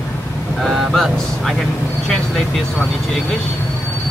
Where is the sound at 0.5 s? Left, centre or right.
Centre.